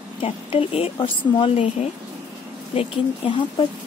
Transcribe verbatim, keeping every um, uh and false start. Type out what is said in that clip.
Capital A और small ए है, लेकिन यहाँ पर।